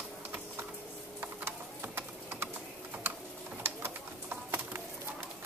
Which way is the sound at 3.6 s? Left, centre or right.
Right.